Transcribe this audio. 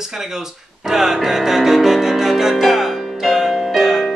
This kind of goes da da da da da da da da da da.